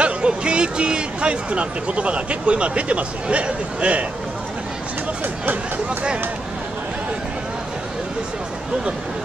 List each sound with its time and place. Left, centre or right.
0.0 s speech: right